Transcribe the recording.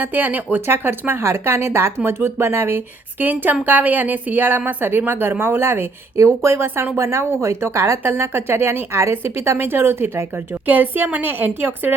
અને ઓછા ખર્ચમાં હાડકાં અને દાંત મજબૂત બનાવે, સ્કિન ચમકાવે અને શિયાળામાં શરીરમાં ગરમાવો લાવે એવું કોઈ વસાણું બનાવવું હોય તો કાળા તલના કચરિયાની આ રેસીપી તમે જરૂરથી ટ્રાય કરજો. કેલ્શિયમ અને એન્ટીઓક્સિડન્ટ.